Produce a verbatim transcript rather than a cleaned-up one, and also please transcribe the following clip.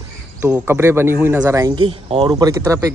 तो कब्रें बनी हुई नज़र आएंगी। और ऊपर की तरफ एक।